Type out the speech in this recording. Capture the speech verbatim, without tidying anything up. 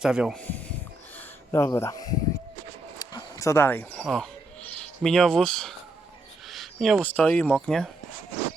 Stawiał. Dobra. Co dalej? O. Miniowóz. Miniowóz stoi, moknie.